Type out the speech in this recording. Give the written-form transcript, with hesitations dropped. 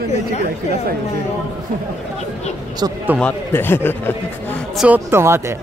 ちょっと待って。ちょっと待って。